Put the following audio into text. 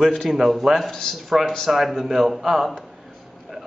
Lifting the left front side of the mill up.